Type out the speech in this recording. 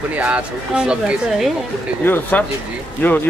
पनि आएको छौँ। यो सर, यो।